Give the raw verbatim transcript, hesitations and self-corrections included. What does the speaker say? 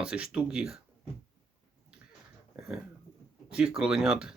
Штук їх. Е, Цих кроленят.